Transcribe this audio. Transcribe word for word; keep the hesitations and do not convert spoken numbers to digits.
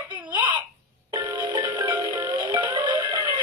Nothing yet.